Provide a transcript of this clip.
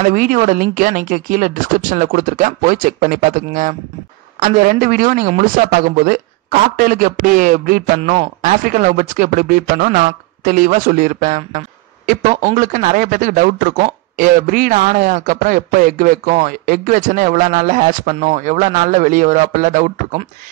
அந்த வீடியோட லிங்கை நீங்கள் கீழே டிஸ்கிரிப்ஷனில் கொடுத்துருக்கேன், போய் செக் பண்ணி பார்த்துக்குங்க. அந்த ரெண்டு வீடியோ நீங்கள் முழுசாக பார்க்கும்போது காக்டெயிலுக்கு எப்படி ப்ரீட் பண்ணணும், ஆஃப்ரிக்கன் லவ் பேர்ட்ஸ்க்கு எப்படி ப்ரீட் பண்ணணும் நான் தெளிவாக சொல்லியிருப்பேன். இப்போ உங்களுக்கு நிறைய பேத்துக்கு டவுட் இருக்கும், ப்ரீட் ஆனதுக்கப்புறம் எப்போ எக் வைக்கும், எக் வச்சோன்னா எவ்வளோ நாளில் ஹேட்ச் பண்ணும், எவ்வளோ நாளில் வெளியே வரும் அப்படிலாம் டவுட் இருக்கும்.